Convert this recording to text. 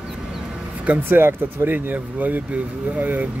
В конце акта творения, в главе